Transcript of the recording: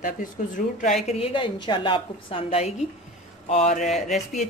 फिर इसको ज़रूर ट्राई करिएगा, इंशाल्लाह आपको पसंद आएगी। और रेसिपी।